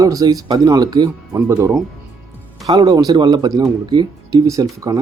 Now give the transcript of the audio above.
ஹாலோட சைஸ் 14க்கு 9 வரும். ஹாலோட ஒன் சைடு வாலில் பார்த்தீங்கன்னா உங்களுக்கு டிவி செல்ஃபுக்கான.